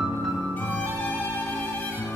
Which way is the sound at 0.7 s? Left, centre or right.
Left.